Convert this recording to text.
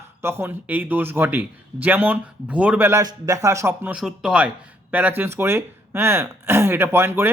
তখন এই দোষ ঘটে। যেমন ভোরবেলা দেখা স্বপ্ন সত্য হয়। প্যারা চেঞ্জ করে, হ্যাঁ, এটা পয়েন্ট করে।